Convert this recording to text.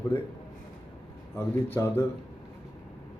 कपडे, अगदी चादर.